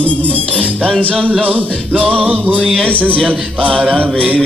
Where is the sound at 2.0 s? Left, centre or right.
Left.